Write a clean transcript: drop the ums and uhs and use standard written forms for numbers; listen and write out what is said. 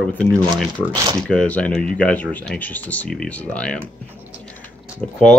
With the new line first, because I know you guys are as anxious to see these as I am. The quality.